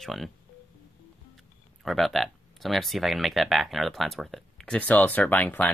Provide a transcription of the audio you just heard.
Or about that. So I'm gonna have to see if I can make that back and are the plants worth it. Because if so, I'll start buying plants.